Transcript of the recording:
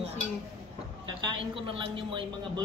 Kakain ko na lang yung mga.